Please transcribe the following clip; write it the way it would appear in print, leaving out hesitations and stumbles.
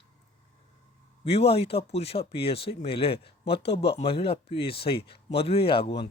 ವಿವಾಹಿತ ಪುರುಷ ಪಿಎಸ್ಐ ಮೇಲೆ ಮತ್ತೊಬ್ಬ ಮಹಿಳಾ ಪಿಎಸ್ಐ ಮದುವೆಯಾಗುವಂತೆ.